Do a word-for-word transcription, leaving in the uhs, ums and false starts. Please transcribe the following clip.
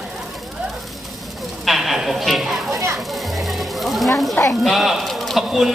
อ่าอ่าโอเค งานแต่ง ก็ขอบคุณ